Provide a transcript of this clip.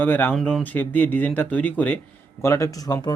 Round round shape দিয়ে ডিজাইনটা তৈরি করে গলাটা একটু সম্পূর্ণ।